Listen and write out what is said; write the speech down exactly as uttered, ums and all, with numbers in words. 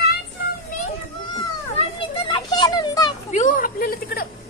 Mummy, तुला खेळून दाखव. पिऊ, आपल्याला तिकडं.